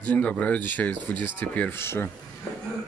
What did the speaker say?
Dzień dobry, dzisiaj jest 21.